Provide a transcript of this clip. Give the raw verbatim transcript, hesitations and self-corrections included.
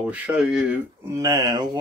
I will show you now.